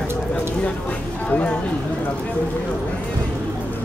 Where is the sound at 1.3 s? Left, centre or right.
Centre.